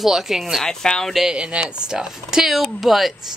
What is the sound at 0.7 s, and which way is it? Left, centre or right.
Speech, centre.